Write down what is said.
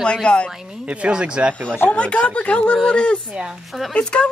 My God. Slimy? It feels exactly like Oh my God, look how little it is. Yeah. Oh, it's got